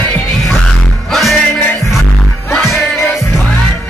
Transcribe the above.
My name is, my name is.